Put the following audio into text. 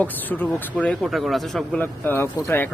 ছোট বক্স করে কোটা করা আছে, সবগুলা কোটা।